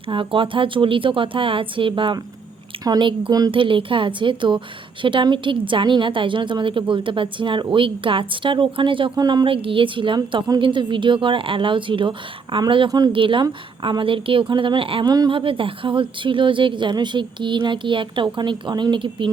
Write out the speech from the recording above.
কথা চলিত কথা আছে বা অনেক গ্রন্থে লেখা আছে, তো সেটা আমি ঠিক জানি না, তাই জন্য তোমাদেরকে বলতে পারছি না। আর ওই গাছটার ওখানে যখন আমরা গিয়েছিলাম তখন কিন্তু ভিডিও করা অ্যালাউ ছিল। আমরা যখন গেলাম আমাদেরকে ওখানে তার মানে এমনভাবে দেখা হচ্ছিলো যে যেন সে কী না কি একটা ওখানে অনেক নাকি।